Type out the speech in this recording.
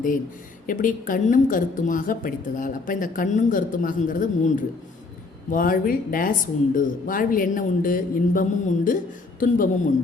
எப்படி? கண்ணும் கருத்துமாக படித்ததால். அப்போ இந்த கண்ணும் கருத்துமாகங்கிறது 3. வாழ்வில் டேஸ் உண்டு. வாழ்வில் என்ன உண்டு? இன்பமும் உண்டு, துன்பமும் உண்டு.